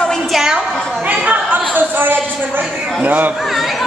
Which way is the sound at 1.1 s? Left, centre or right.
Right.